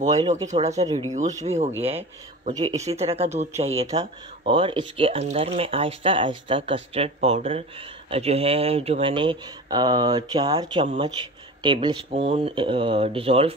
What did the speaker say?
Boil होके थोड़ा सा रिड्यूस भी हो गया है। मुझे इसी तरह का दूध चाहिए था। और इसके अंदर मैं आहिस्ता आहिस्ता कस्टर्ड पाउडर जो है, जो मैंने 4 चम्मच table spoon dissolve.